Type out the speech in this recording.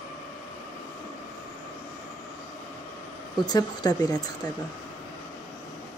უცებ ვხვდები რაც ხდება.